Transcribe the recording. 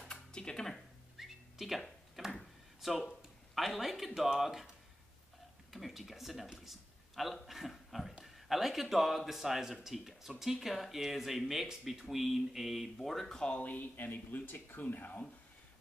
Tika, come here. Tika, come here. So I like a dog. Come here, Tika. Sit down, please. All right. I like a dog the size of Tika. So Tika is a mix between a Border Collie and a Blue Tick Coonhound.